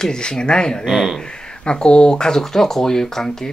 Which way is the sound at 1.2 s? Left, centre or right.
Left.